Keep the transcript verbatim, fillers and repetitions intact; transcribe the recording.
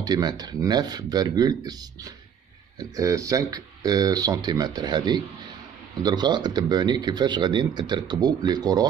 Centimètres، تسعة فاصلة خمسة سنتيمتر. هذه دركا تبعوني كيفاش غادي تركبوا les courroies.